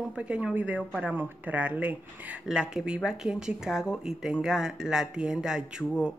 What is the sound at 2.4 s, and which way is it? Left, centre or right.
Speech, centre.